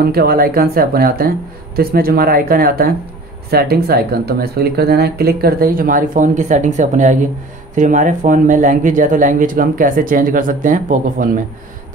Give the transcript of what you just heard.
के वाला आइकन से अपने आते हैं। तो इसमें जो हमारा आइकन आता है सेटिंग्स आइकन, तो मैं इस पर क्लिक कर देना है। क्लिक करते ही जो हमारी फ़ोन की सेटिंग्स अपने आएगी। फिर हमारे फ़ोन में लैंग्वेज है तो लैंग्वेज को हम कैसे चेंज कर सकते हैं पोको फ़ोन में।